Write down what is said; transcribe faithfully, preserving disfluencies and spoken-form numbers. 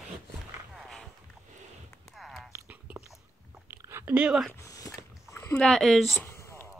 That is.